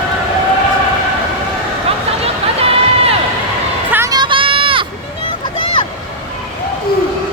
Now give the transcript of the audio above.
정상혁 가자! 상엽아! 가자!